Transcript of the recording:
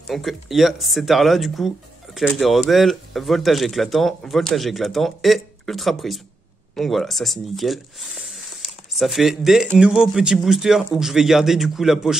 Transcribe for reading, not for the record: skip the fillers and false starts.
Donc il y a cet art là du coup, Clash des Rebelles, Voltage éclatant et Ultra Prisme. Donc voilà, ça c'est nickel. Ça fait des nouveaux petits boosters où je vais garder du coup la pochette.